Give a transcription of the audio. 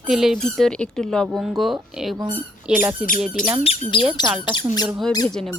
তেলের ভিতর একটু লবঙ্গ এবং এলাচি দিয়ে দিলাম, দিয়ে চালটা সুন্দরভাবে ভেজে নেব।